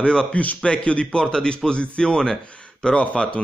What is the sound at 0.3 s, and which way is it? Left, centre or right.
Speech, left.